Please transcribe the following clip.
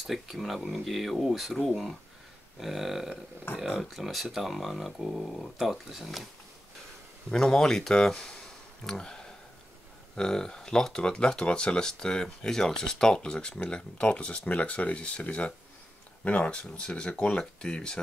Tekkima nagu mingi uus ruum ja ütleme, seda ma nagu taotlesingi. Minu maalid lähtuvad sellest esialgsest taotlusest, milleks oli siis sellise, minu jaoks sellise kollektiivse.